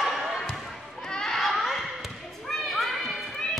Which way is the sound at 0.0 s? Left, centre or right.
Centre.